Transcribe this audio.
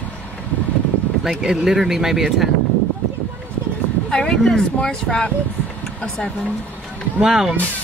Like, it literally might be a 10. I rate the s'mores wrap a 7. Wow.